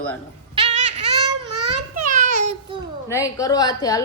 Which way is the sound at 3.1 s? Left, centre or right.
Centre.